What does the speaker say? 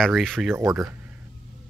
Battery for your order.